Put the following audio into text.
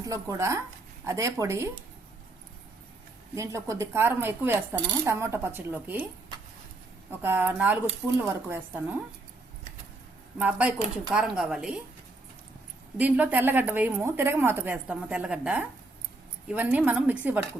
దాంట్లో కూడా అదే పొడి. దీంట్లో కొద్ది కారం ఎక్కువ వేస్తాను టమోటా పచ్చడిలోకి, ఒక 4 స్పూన్ల వరకు వేస్తాను. మా అబ్బాయి కొంచెం కారం కావాలి. దీంట్లో తెల్లగడ్డ వేయము, తిరగమాత వేస్తాము తెల్లగడ్డ. ఇవన్నీ మనం మిక్సీ పట్టుకుందాం.